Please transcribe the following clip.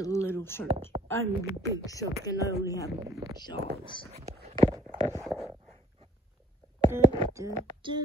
Little shark. I'm the big shark and I only have jaws.